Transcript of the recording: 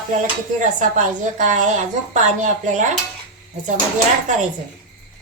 आपल्याला किती रस्सा पाहिजे काय आहे, अजून पाणी आपल्याला ह्याच्यामध्ये ॲड करायचं.